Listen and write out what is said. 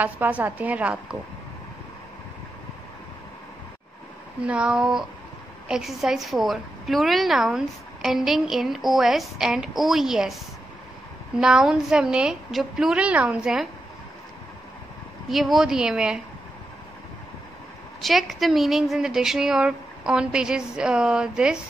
आसपास आते हैं रात को। Now exercise 4, plural nouns ending in OS and OES। Nouns हमने जो प्लूरल नाउन्स हैं ये वो दिए हुए हैं। Check the meanings in the dictionary और on pages this.